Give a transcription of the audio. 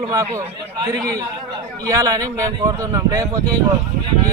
మాకు తిరిగి ఇవ్వాలని మేము కోరుతున్నాం. లేకపోతే.